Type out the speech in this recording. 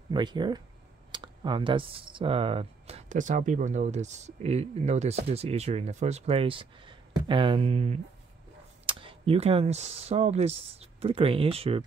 Right here. That's how people notice this issue in the first place. And you can solve this flickering issue.